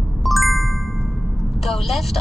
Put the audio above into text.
Go left.